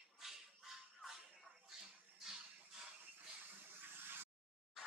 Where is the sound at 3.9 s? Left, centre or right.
Right.